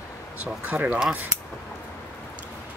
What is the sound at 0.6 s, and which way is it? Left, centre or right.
Speech, centre.